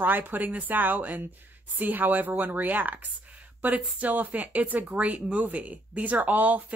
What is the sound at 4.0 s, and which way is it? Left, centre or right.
Speech, right.